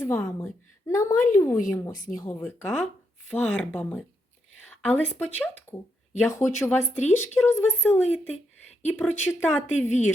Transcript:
З вами намалюємо сніговика фарбами. Але спочатку я хочу вас трішки розвеселити і прочитати вірш.